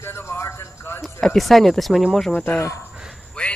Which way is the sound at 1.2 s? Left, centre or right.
Centre.